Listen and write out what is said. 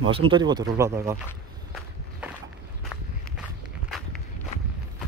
말씀드리고 들어올라다가.